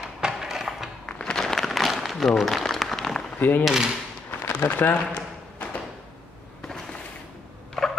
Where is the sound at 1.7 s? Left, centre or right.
Centre.